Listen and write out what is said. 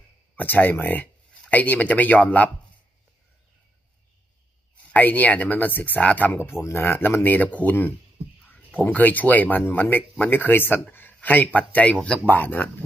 ว่าใช่ไหมไอ้นี่มันจะไม่ยอมรับ ไอ้เนี่ยมันมาศึกษาธรรมกับผมนะฮะแล้วมันเนรคุณ ผมเคยช่วยมันมันไม่เคยให้ปัจจัยผมสักบาทนะ